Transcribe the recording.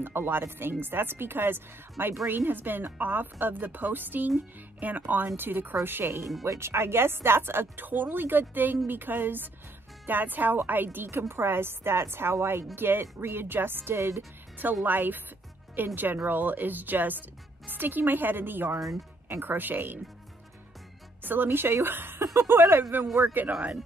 A lot of things. That's because my brain has been off of the posting and onto the crocheting, which I guess that's a totally good thing because that's how I decompress. That's how I get readjusted to life in general, is just sticking my head in the yarn and crocheting. So let me show you what I've been working on.